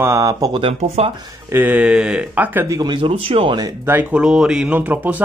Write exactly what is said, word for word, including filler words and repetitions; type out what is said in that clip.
A poco tempo fa, eh, H D come risoluzione, dai colori non troppo